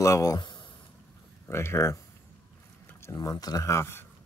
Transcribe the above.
Level right here in a month and a half.